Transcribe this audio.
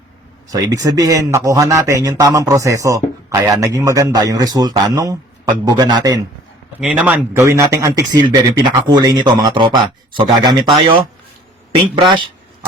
So ibig sabihin, nakuha natin yung tamang proseso. Kaya naging maganda yung resulta nung pagbuga natin. Ngayon naman, gawin natin antique silver yung pinakakulay nito, mga tropa. So gagamit tayo, paintbrush.